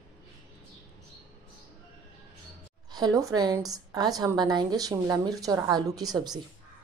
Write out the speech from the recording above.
Hello friends, आज हम बनाएंगे शिमला मिर्च और आलू की सब्ज़ी।